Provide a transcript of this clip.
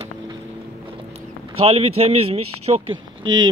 Kalbi temizmiş. Çok iyi.